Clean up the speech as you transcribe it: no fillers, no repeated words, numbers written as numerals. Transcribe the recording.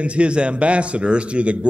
His ambassadors through the